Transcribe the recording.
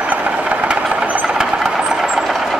(no speech)